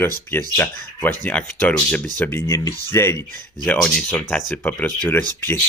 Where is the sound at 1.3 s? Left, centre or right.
Centre.